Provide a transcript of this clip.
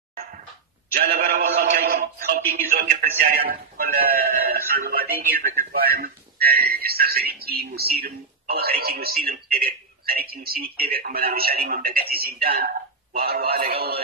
جا لەبەرئەوە خەڵکێکی زۆر کە پرسیاریان کردووە لە خانەوادەی ئێمە کە گوایە من ئێستا خەریکی نووسینم، بەڵێ خەریکی نووسینم کتێبێک، خەریکی نووسینی کتێبێکم بە ناونیشانی مەملەکەتی زیندان و هەروەها لەگەڵ.